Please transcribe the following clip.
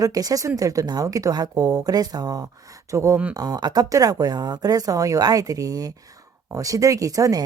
이렇게 새순들도 나오기도 하고 그래서 조금 아깝더라고요. 그래서 이 아이들이 시들기 전에.